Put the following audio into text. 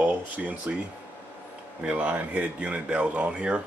CNC, the align head unit that was on here.